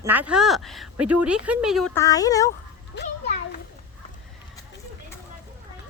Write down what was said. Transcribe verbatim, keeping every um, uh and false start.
นะเธอ ไปดูดิขึ้นไปดูตายเร็ว นี่ใหญ่